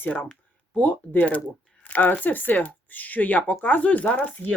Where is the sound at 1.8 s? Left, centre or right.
Left.